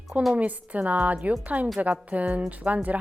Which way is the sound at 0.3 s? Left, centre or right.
Right.